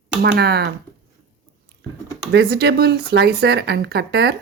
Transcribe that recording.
మన vegetable slicer and cutter.